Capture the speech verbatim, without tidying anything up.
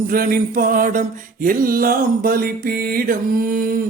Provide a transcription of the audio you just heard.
பாடம் எல்லாம் பலிபீடம்.